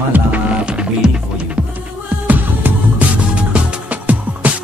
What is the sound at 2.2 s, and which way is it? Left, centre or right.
Music, right.